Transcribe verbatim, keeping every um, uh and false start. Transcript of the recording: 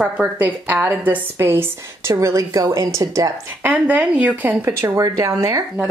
Prep work, they've added this space to really go into depth. And then you can put your word down there. Another